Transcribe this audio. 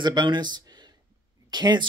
As a bonus, can't